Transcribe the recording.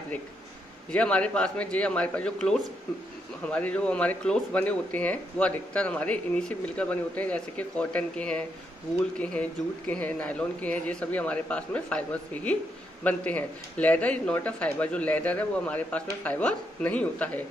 ये हमारे पास में जो क्लोथ्स हमारे क्लोथ्स बने होते हैं वो अधिकतर हमारे इन्हीं से मिलकर बने होते हैं, जैसे कि कॉटन के हैं, वूल के हैं, जूट के हैं, नायलॉन के हैं, ये सभी हमारे पास में फाइबर से ही बनते हैं। Leather is not a fibre, जो लेदर है वो हमारे पास में फाइबर नहीं होता है।